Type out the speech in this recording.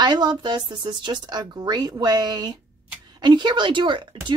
I love this. This is just a great way, and you can't really do